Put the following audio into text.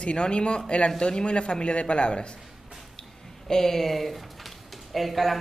Sinónimo, el antónimo y la familia de palabras. El